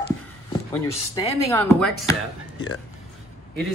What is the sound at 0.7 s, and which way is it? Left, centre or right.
Speech, centre.